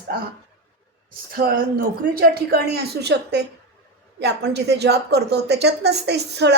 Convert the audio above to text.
स्थळ नोकरीच्या ठिकाणी असू शकते. आपण जिथे जॉब करतो त्याच्यातनंच ते स्थळ.